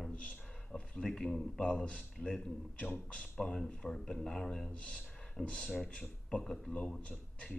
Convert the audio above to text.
Of leaking ballast-laden junks bound for Benares in search of bucket loads of tea.